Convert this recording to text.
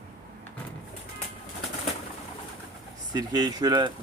Sirkeyi şöyle.